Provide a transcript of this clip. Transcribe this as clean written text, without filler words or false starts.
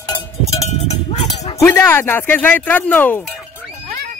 Cuidado, Nas, que eles vão entrar de novo.